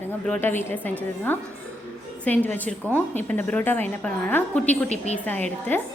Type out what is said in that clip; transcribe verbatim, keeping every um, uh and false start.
புரோட்டா வீட்டில் செஞ்சது தான் செஞ்சு வச்சுருக்கோம். இப்போ இந்த புரோட்டாவை என்ன பண்ணுவோம்னா, குட்டி குட்டி பீஸாக எடுத்து.